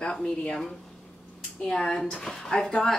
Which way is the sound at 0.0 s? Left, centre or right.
Left.